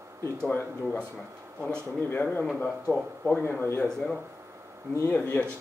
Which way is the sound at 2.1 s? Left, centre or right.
Left.